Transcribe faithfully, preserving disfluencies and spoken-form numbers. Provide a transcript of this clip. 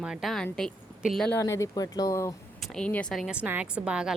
అంటే పిల్లలు అనేది ఇప్పట్లో ఏం చేస్తారు, ఇంకా స్నాక్స్ బాగా.